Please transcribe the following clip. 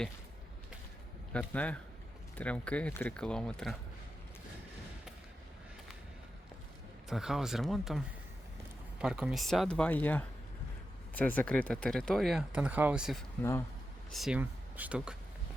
Гатне, Теремки, 3 кілометри. Таунхаус з ремонтом. Паркомісця 2 є. Це закрита територія таунхаусів на 7 штук.